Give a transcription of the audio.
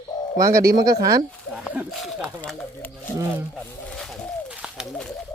วางกับดินมันก็ขาน วางกับดินมันขัน ขันหมดเลย